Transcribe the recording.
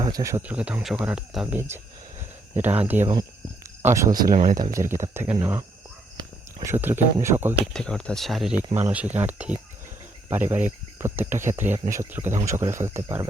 হচ্ছে শত্রুকে ধ্বংস করার তাবিজ, যেটা আদি এবং আসল সুলেমানি তাবিজের কিতাব থেকে নেওয়া। শত্রুকে আপনি সকল দিক থেকে, অর্থাৎ শারীরিক, মানসিক, আর্থিক, পারিবারিক প্রত্যেকটা ক্ষেত্রেই আপনি শত্রুকে ধ্বংস করে ফেলতে পারবেন।